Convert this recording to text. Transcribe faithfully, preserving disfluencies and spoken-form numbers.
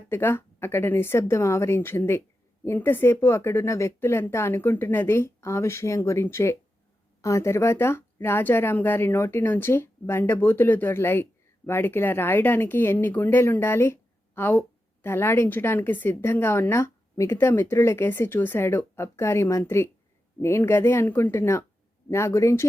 గా అక్కడ నిశ్శబ్దం ఆవరించింది. ఇంతసేపు అక్కడున్న వ్యక్తులంతా అనుకుంటున్నది ఆ విషయం గురించే. ఆ తర్వాత రాజారాం గారి నోటి నుంచి బండబూతులు దొర్లాయి. వాడికిలా రాయడానికి ఎన్ని గుండెలుండాలి? ఆవు తలాడించడానికి సిద్ధంగా ఉన్న మిగతా మిత్రులకేసి చూశాడు అబ్కారీ మంత్రి. నేను గదే అనుకుంటున్నా. నా గురించి.